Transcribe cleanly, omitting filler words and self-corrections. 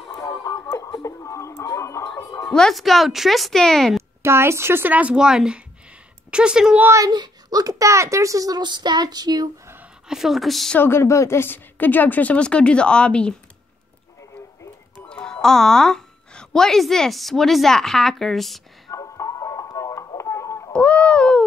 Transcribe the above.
Let's go, Tristan. Guys, Tristan has won. Tristan won. Look at that. There's his little statue. I feel so good about this. Good job, Tristan. Let's go do the obby. Aw. What is this? What is that? Hackers. Woo!